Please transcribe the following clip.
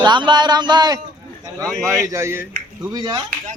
राम भाई, राम भाई. राम भाई जाइए, तू भी जा.